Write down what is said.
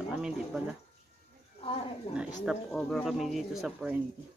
Kami, di pala. Na stop over kami dito sa friend.